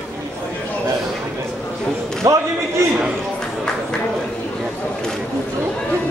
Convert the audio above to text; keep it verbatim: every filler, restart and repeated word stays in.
Nogi, Miki!